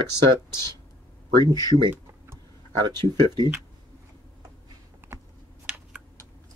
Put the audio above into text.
Set Braden Shewmake out of 250.